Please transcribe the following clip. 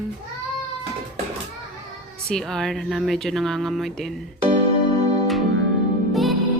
CR na medyo nangangamoy din.